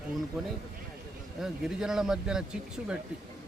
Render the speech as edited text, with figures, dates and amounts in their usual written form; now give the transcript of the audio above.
పూనుకొని గిరిజనుల మధ్యన చిచ్చు పెట్టి.